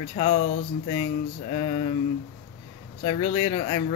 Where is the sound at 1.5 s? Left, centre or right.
Centre.